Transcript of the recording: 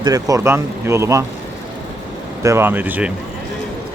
Direkt oradan yoluma devam edeceğim.